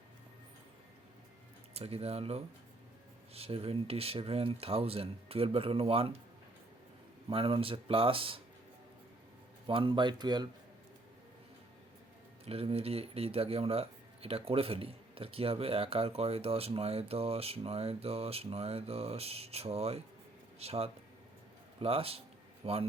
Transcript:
তাহলে কি দাঁড়ালো? 77,000, 12 by 12 one, minus মাইনাসে প্লাস 1 বাই 12। তাহলে এটি যদি আগে আমরা এটা করে ফেলি, তাহলে কী হবে? এক আর কয় 10, নয় 10, নয় 10, নয় 10, ছয় সাত, প্লাস ওয়ান।